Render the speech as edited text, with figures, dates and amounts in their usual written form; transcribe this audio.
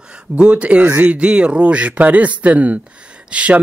Got Êzîdî rojperist in.